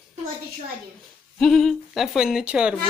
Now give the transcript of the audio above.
Вот еще один. Афонь, ну чё, арбуз?